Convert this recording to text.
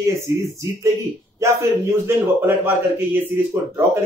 ये सीरीज जीत लेगी या फिर न्यूजीलैंड पलटवार करके ये सीरीज को ड्रॉ करेगी?